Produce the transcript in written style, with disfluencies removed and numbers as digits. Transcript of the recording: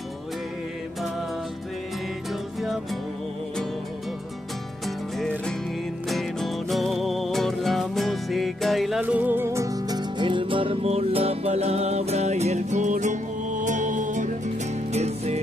Poemas bellos de amor, le rinden honor la música y la luz, el mármol, la palabra y el color.